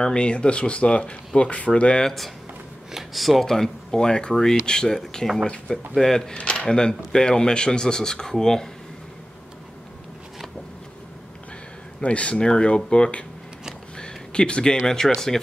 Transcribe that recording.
Army. This was the book for that. Assault on Blackreach, that came with that. And then Battle Missions, this is cool. Nice scenario book. Keeps the game interesting if